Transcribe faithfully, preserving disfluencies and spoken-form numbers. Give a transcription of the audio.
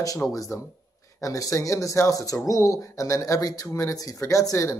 Wisdom, and they're saying in this house it's a rule, and then every two minutes he forgets it, and